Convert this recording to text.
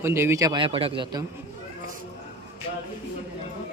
पण देवीच्या पाया पडाक जातो.